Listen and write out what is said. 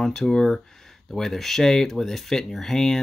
Contour, the way they're shaped, the way they fit in your hand.